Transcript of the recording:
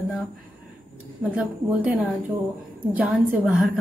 मतलब बोलते हैं ना जो जान से बाहर का।